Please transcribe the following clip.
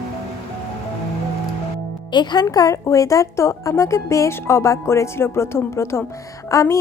এখানকার ওয়েদার তো আমাকে বেশ অবাক করেছিল প্রথম প্রথম। আমি।